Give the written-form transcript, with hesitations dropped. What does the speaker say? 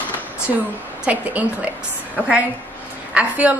to take the NCLEX, okay? I feel